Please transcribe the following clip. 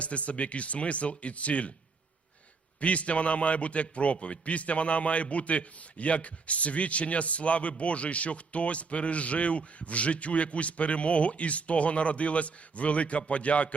Собі якийсь смисл і ціль. Пісня, вона має бути як проповідь. Пісня, вона має бути як свідчення слави Божої, що хтось пережив в життю якусь перемогу, і з того народилась велика подяка.